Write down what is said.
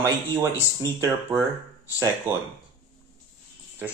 Maiiwan is meter per second. Ito.